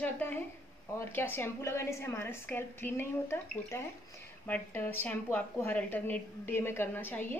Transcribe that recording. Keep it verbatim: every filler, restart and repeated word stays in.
जाता है। और क्या शैम्पू लगाने से हमारा स्कैल्प क्लीन नहीं होता? होता है, बट शैम्पू आपको हर अल्टरनेट डे में करना चाहिए।